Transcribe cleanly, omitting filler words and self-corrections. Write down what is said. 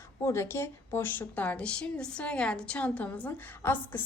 Buradaki boşluklarda. Şimdi sıra geldi çantamızın askısı.